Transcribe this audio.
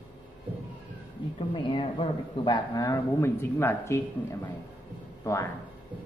Đi cái mẹ bắt đầu đi cờ bạc mà bố mình chính là chết mẹ mày. Toàn.